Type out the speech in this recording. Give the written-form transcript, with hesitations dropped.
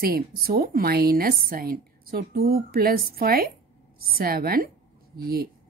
Same. So minus sign. So 2 plus 5, 7a.